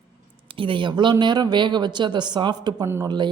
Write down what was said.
இதை எவ்வளோ நேரம் வேக வச்சு அதை சாஃப்ட் பண்ணணும்.